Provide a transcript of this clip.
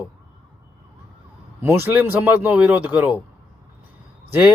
મુસ્લિમ સમાજનો વિરોધ કરો. જે